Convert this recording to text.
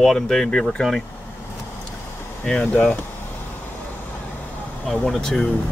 Autumn day in Beaver County, and I wanted to